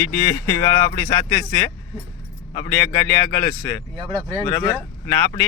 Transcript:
વાળા આપણી સાથે જ છે, આપણી એક ગાડી આગળ જ છે. એ આપણા ફ્રેન્ડ. બરાબર, અને આપણી.